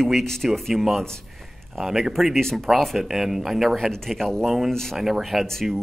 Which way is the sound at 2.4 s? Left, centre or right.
Centre.